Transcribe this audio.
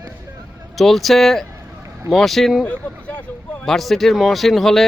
চলছে মহসিন ভার্সিটির মহসিন হলে।